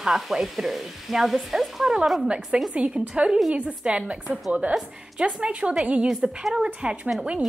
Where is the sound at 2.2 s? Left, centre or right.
Centre.